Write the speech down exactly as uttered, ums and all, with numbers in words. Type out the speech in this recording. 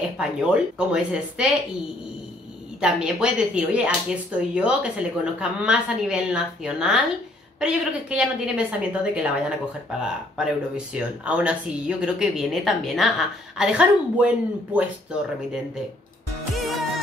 Español, como es este, y, y también puedes decir, oye, aquí estoy yo, que se le conozca más a nivel nacional. Pero yo creo que es que ella no tiene pensamiento de que la vayan a coger para, para Eurovisión. Aún así, yo creo que viene también a, a, a dejar un buen puesto remitente.